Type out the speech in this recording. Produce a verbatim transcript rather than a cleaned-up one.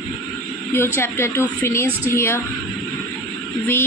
Your chapter two finished here. We.